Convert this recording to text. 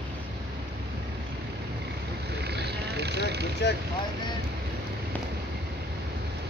Good check, good check.